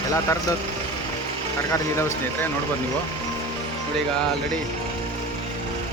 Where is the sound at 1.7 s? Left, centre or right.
Centre.